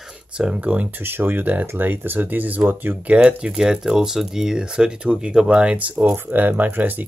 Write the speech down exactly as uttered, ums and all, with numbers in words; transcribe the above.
So I'm going to show you that later. So this is what you get. You get also the thirty-two gigabytes of uh, micro S D.